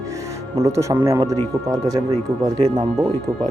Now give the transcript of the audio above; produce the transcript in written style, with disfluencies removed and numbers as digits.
মূলত সামনে আমাদের ইকো পার্ক আছে, আমরা ইকো পার্কে নামবো। Eco park.